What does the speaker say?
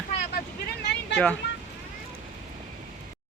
જો.